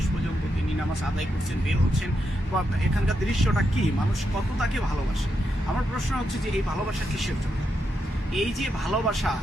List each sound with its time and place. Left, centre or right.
8.4 s speech: centre